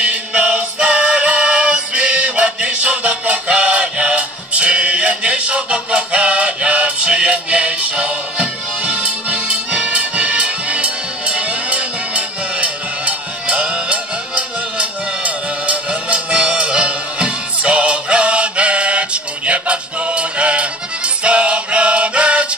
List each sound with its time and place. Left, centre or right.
0.0 s music: right